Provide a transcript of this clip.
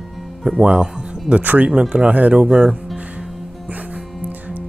But wow, the treatment that I had over there,